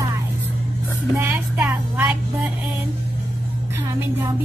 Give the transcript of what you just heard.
Guys, smash that like button, comment down.